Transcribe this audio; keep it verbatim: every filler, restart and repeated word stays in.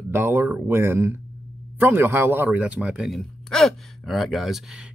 dollar win from the Ohio Lottery. That's my opinion. All right, guys.